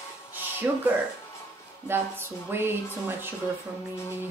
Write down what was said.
Sugar. That's way too much sugar for me.